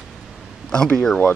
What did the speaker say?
I'll be here watching.